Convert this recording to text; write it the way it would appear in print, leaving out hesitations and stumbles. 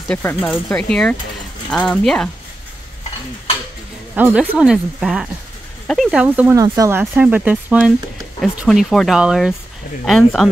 Different modes right here. Yeah. Oh, this one is bad. I think that was the one on sale last time, but this one is $24. Ends on